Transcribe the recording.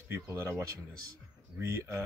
People that are watching this, we